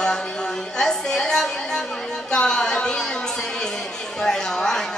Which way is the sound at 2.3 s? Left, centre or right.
Centre.